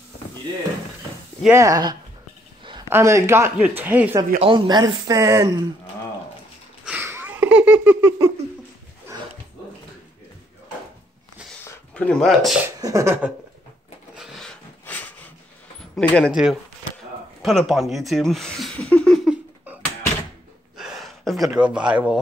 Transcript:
You did? Yeah. And I got your taste of your own medicine. Oh. Well, it's looking pretty good to go. Pretty much. What are you gonna do? Put up on YouTube. Now. It's gonna go viral.